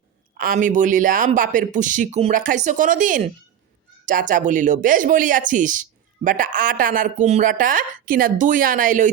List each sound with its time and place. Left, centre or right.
0.3 s speech: right